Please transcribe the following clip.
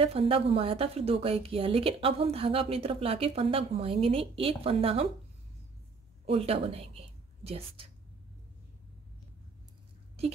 फंदा घुमाया था फिर 2 का एक किया, लेकिन अब हम धागा अपनी तरफ लाके फंदा घुमाएंगे नहीं, एक फंदा हम उल्टा बनाएंगे जस्ट, ठीक।